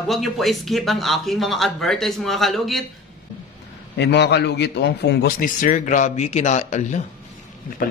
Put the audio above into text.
Huwag niyo po skip ang aking mga advertise, mga kalugit. Ayun mga kalugit, oh, ang fungus ni Sir, grabe, ala.